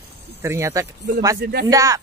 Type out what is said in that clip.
Ternyata pas Belum didenda. Enggak.